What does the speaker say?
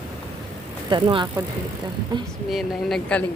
Tanong ako dito. Ay, Mina yung nagkalig.